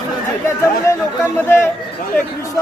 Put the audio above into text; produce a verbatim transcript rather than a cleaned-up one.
आणि त्याच्यामुळे लोकांमध्ये एक विश्वास.